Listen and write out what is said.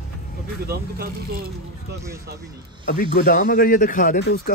अभी गोदाम दिखा दूं तो उसका कोई हिसाब ही नहीं। अभी गोदाम अगर ये दिखा दें तो उसका।